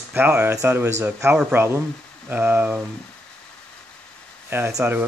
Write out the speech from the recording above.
Power. I thought it was a power problem. I thought it